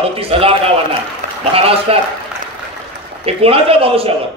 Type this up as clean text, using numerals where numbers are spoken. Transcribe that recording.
38,000 गावांना महाराष्ट्रात. हे कोणाच्या भरोशावर?